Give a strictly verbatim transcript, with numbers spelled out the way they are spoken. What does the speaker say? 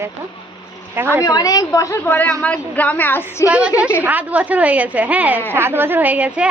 দেখো, আমি অনেক বছর পরে আমার গ্রামে আসছি। কয় বছর? সাত বছর হয়ে গেছে। হ্যাঁ, সাত বছর হয়ে গেছে।